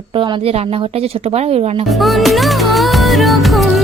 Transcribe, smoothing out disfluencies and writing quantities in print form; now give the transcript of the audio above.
আমাদের যে রান্নাঘরটা, যে ছোটো পাড়া, ওই রান্নাঘর। অন্যরকম।